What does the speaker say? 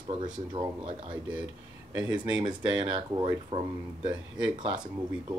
Asperger's syndrome like I did. And his name is Dan Aykroyd from the hit classic movie